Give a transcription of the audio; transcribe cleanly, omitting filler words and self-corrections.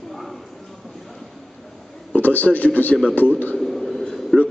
Au passage du 12e apôtre, le